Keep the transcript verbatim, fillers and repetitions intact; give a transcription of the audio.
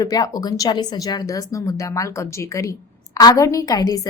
રૂપિયા ઓગણચાલીસ હજાર દસનો મુદ્દામાલ કબજે કરી આગળની કાયદેસર.